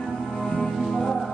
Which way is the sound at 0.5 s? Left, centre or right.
Centre.